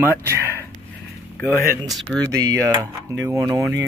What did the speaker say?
Much. Go ahead and screw the new one on here.